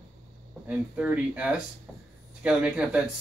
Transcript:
and 30S, together making up that